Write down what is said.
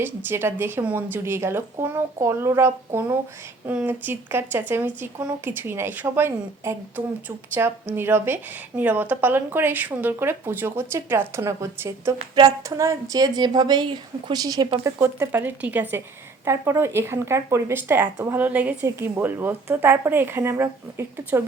যেটা দেখে মন জুড়িয়ে গেল। কোনো কলরব, কোনো চিৎকার চেঁচামেচি কোনো কিছুই নাই। সবাই একদম চুপচাপ নীরবে নীরবতা পালন করে সুন্দর করে পুজো করছে, প্রার্থনা করছে। তো প্রার্থনা যে যেভাবেই খুশি সেভাবে করতে পারে, ঠিক আছে। তারপরেও এখানকার পরিবেশটা এত ভালো লেগেছে কি বলবো। তো তারপরে এখানে আমরা একটু ছবি।